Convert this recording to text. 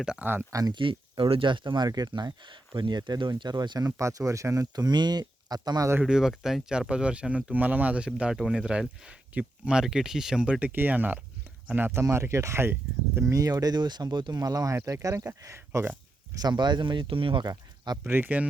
आणखी एवढं जास्त मार्केट नाही, पण येत्या 2-4 वर्षानं, 5 वर्षानं, तुम्ही आता माझा व्हिडिओ बघताय, 4-5 वर्षानं तुम्हाला माझा शब्द आठवणीत राहील की मार्केट ही 100% येणार. आणि आता मार्केट आहे. तर मी एवढ्या दिवस सांभाळतो, मला माहीत आहे. कारण का हो का सांभाळायचं म्हणजे तुम्ही हो का आफ्रिकन.